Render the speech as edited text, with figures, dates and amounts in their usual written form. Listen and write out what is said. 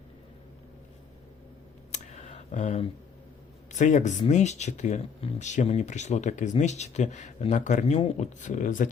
Це як знищити, ще мені прийшло таке, знищити на корню от.